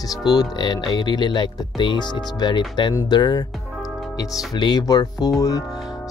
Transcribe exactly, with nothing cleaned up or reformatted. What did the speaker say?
Food and I really like the taste. It's very tender, it's flavorful.